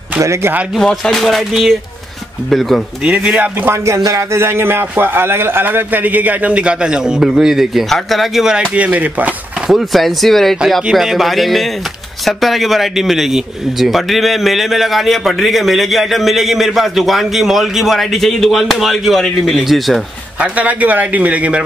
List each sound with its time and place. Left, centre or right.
0.2 s speech: right
0.7 s a man's voice: centre
3.0 s speech: centre
3.6 s a man's voice: right; by 8.6 s centre
8.7 s a man's voice: centre
9.7 s a man's voice: centre
20.3 s speech: centre